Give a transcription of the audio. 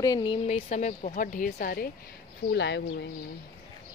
पूरे नीम में इस समय बहुत ढेर सारे फूल आए हुए हैं।